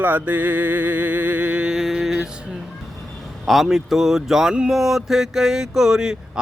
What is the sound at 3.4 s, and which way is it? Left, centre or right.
Speech, centre.